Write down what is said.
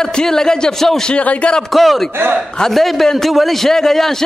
Tii laga jabshow shiiqay garabkoori hadday beenti weli sheegayaan.